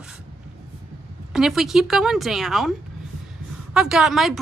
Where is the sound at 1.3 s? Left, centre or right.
Centre.